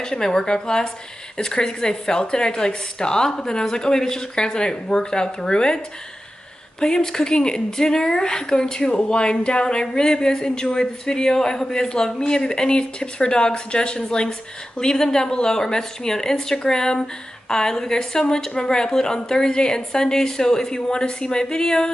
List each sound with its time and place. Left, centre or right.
0.0 s speech: centre
6.8 s speech: centre